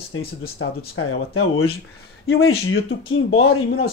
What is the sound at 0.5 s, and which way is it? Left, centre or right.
Speech, left.